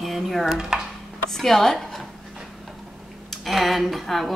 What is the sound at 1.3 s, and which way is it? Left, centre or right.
Speech, centre.